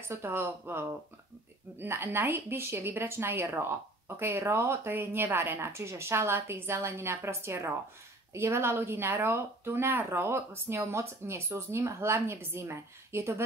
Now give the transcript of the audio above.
Sú toho najvyššie vibračná je raw. Ok, raw to je nevarená, čiže šaláty, zelenina, proste raw. Je veľa ľudí na raw, tu na raw s ňou moc nesúznim, hlavne v zime. Je to